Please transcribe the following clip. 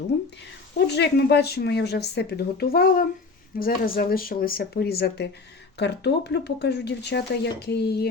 Отже, як ми бачимо, я вже все підготувала. Зараз залишилося порізати картоплю, покажу, дівчата, як я її.